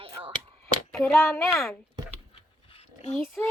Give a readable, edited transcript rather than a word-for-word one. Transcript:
그러면 이.